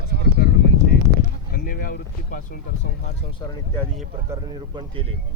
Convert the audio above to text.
प्रकरण म्हणजे अन्यव्यावृत्तीपासून तर संहार, संसरण इत्यादी हे प्रकरण निरूपण केले.